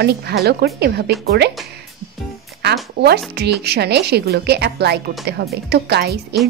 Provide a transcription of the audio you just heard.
অনেক ভালো করে এভাবে করে আপওয়ার্ডস ডিরেকশনে সেগুলোকে অ্যাপ্লাই করতে হবে। তো গাইস, এর